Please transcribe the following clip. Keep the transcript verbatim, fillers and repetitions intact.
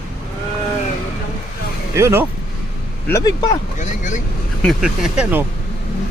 Ayun, oh. Lamig pa. Galing, galing. Ayan, oh.